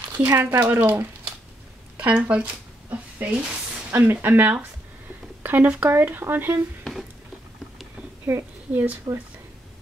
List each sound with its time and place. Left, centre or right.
0.2 s speech: right
2.0 s speech: centre
3.9 s speech: right
6.8 s a sound: centre
8.3 s a woman's voice: right
9.1 s speech: right